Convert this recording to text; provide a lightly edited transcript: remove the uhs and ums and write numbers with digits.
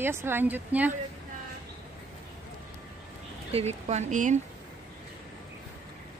Ya, selanjutnya Dewi Kwan Im.